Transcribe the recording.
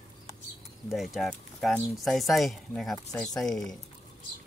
ได้จากการใส่ไส้นะครับ ใส่ไส้